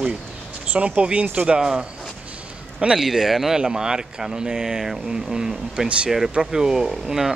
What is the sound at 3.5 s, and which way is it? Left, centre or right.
A man's voice, centre.